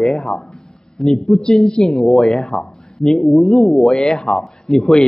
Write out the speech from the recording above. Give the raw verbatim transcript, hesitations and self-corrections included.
也好，你不尊敬我也好，你侮辱我也好，你毁。